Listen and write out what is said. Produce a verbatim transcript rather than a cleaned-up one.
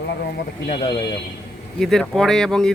আল্লাহর রহমতে কিনা যায় ভাই এখন। ঈদের পরে এবং।